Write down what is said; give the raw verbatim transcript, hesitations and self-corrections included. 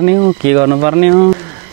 हो, के गर्नुपर्ने हो।